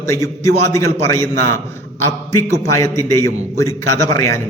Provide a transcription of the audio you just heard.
യുക്തിവാദികൾ പറയുന്ന അപ്പിക്കുപ്പായത്തിന്റെയും ഒരു കഥ പറയാനുണ്ട്.